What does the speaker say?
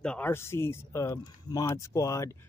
The RC Mod Squad.